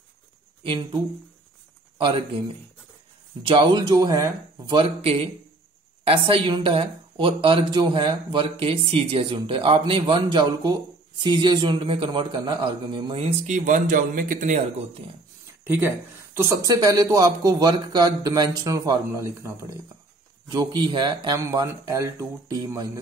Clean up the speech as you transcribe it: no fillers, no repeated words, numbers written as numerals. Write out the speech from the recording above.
Into अर्ग में। Joule जो है वर्क के एसआई यूनिट है और अर्ग जो है वर्क के सीजीएस यूनिट है। आपने 1 जाउल को सीजीएस यूनिट में कन्वर्ट करना है अर्ग में, मींस कि 1 जाउल में कितने अर्ग होते हैं। ठीक है, तो सबसे पहले तो आपको वर्क का डायमेंशनल फार्मूला लिखना पड़ेगा जो कि है m1 L2 T।